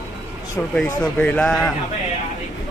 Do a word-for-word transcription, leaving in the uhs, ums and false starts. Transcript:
Survey, survey lang.